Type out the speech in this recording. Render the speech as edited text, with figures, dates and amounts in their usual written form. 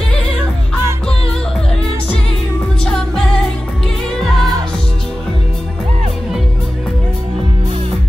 I couldn't seem to make it last.